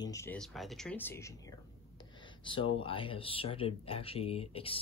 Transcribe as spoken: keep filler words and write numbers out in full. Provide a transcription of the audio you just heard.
Is by the train station here. So I have started actually.